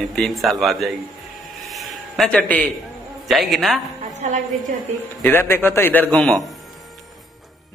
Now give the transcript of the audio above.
3 साल बाद जाएगी ना चट्टी, जाएगी ना? अच्छा लग रही छोटी। इधर देखो तो, इधर घूमो।